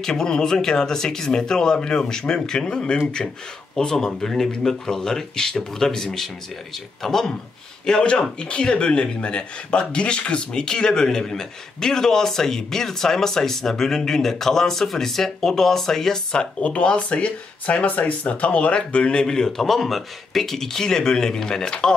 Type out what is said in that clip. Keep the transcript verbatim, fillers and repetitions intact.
Ki bunun uzun kenarda sekiz metre olabiliyormuş. Mümkün mü? Mümkün. O zaman bölünebilme kuralları işte burada bizim işimize yarayacak. Tamam mı? Ya hocam iki ile bölünebilme ne? Bak giriş kısmı iki ile bölünebilme. Bir doğal sayıyı bir sayma sayısına bölündüğünde kalan sıfır ise o doğal sayıya o doğal sayı sayma sayısına tam olarak bölünebiliyor. Tamam mı? Peki iki ile bölünebilme ne? Al.